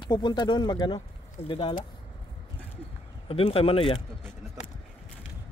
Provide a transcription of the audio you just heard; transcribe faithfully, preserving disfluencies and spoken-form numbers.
Pupunta doon mag ano, magdadala. Sabi mo kay Manoy ah. Ito, pwede na to.